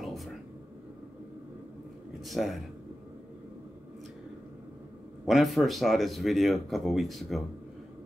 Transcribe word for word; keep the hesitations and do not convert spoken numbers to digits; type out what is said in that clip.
Over. It's sad. When I first saw this video a couple weeks ago,